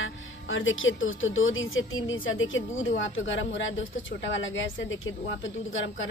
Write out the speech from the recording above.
और देखिए दोस्तों 2 दिन से 3 दिन से देखिए दूध वहाँ पे गर्म हो रहा है दोस्तों, छोटा वाला गैस है, देखिए वहाँ पे दूध गर्म कर।